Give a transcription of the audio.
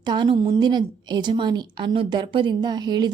ತಾನು ಮುಂದಿನ ಯಜಮಾನಿ ಅನ್ನೋ ದರ್ಪದಿಂದ ಹೇಳಿದ.